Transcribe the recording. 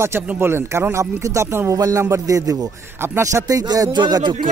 আচ্ছা আপনি বলেন, কারণ আপনি কিন্তু আপনার মোবাইল নাম্বার দিয়ে দেব, আপনার সাথেই যোগাযোগ।